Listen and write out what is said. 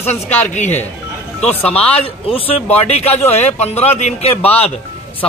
संस्कार की है। तो समाज उस बॉडी का जो है 15 दिन के बाद।